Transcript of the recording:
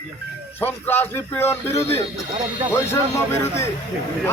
সন্ত্রাস নিপীড়ন বিরোধী, বৈষম্য বিরোধী।